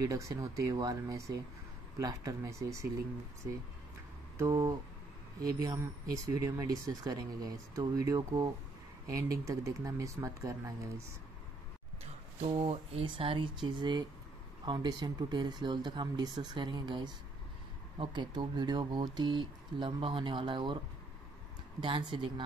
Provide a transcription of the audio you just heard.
Deduction होते हैं वाल में से, प्लास्टर में से, सीलिंग से, तो ये भी हम इस वीडियो में डिस्कस करेंगे गाइस। तो वीडियो को एंडिंग तक देखना, मिस मत करना गाइस। तो ये सारी चीज़ें foundation to terrace level तक हम डिस्कस करेंगे गाइस। ओके, तो वीडियो बहुत ही लंबा होने वाला है और ध्यान से देखना।